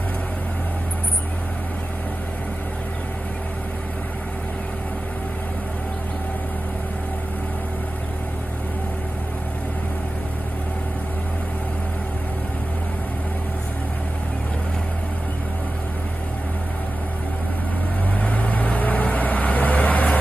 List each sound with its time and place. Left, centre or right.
18.2 s vehicle: left